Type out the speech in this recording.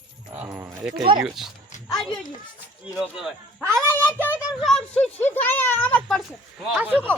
હા, એકેય ગયું છે. આ રહ્યો ઈ. ઈ નો કહેવાય. હાલા યાદ કહેવાય તારું સીધા અહીંયા આમ જ પડશે. આ શું કહું?